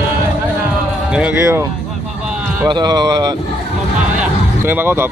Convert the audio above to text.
你好，你好。我。你把我大。